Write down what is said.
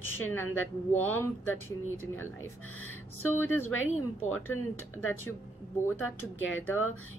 And that warmth that you need in your life. So it is very important that you both are together.